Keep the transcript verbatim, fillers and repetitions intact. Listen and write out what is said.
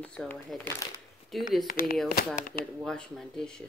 So I had to do this video so I could wash my dishes.